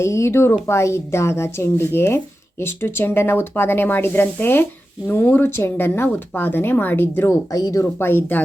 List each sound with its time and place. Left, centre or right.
0.0 s speech: left
7.5 s speech: left
7.9 s speech: left